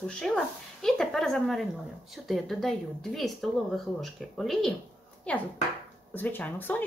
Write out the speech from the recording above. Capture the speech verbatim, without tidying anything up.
Тушила і тепер замариную. Сюди додаю дві столових ложки олії. Я, звичайно, сонячну.